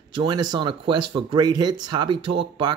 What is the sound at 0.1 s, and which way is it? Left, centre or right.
Speech, centre.